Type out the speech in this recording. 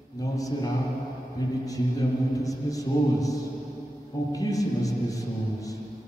Não será permitida a muitas pessoas, pouquíssimas pessoas.